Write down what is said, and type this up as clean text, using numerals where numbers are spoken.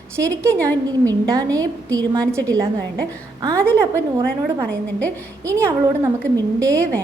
ശരിക്കും ഞാൻ ഇനി മിണ്ടാനേ തീരുമാനിച്ചിട്ടില്ല എന്ന് പറയുന്നുണ്ട്. ആദിൽ അപ്പം നൂറേനോട് പറയുന്നുണ്ട്, ഇനി അവളോട് നമുക്ക് മിണ്ടേ.